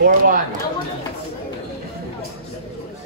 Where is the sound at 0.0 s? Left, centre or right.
Right.